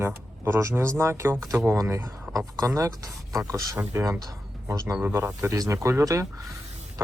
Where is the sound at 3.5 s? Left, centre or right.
Right.